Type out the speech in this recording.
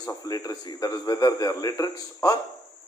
Of literacy, that is whether they are literates or